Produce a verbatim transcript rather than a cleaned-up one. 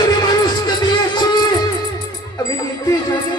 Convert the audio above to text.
মানুষকে দিয়েছি, আমি নিতে জানি।